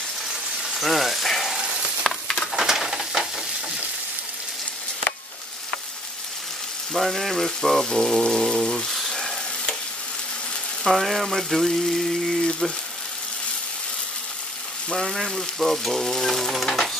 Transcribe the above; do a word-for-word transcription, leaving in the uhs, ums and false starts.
Alright. My name is Bubbles. I am a dweeb. My name is Bubbles.